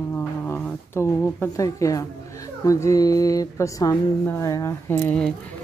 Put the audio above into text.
तो पता क्या मुझे पसंद आया है।